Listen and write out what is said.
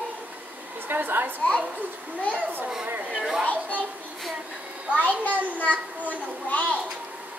He's got his eyes closed. It's hilarious. Why not going away?